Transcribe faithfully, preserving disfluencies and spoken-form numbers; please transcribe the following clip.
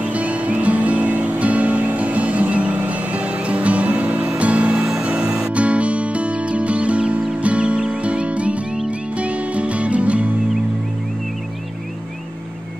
(no speech)